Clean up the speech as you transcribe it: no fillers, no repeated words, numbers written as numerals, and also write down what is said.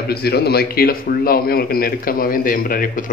00. இந்த மாதிரி கீழே ஃபுல்லாகவுமே உங்களுக்கு நெருக்கமாகவே இந்த எம்ப்ராய்டரி கொடுத்துருவாங்க.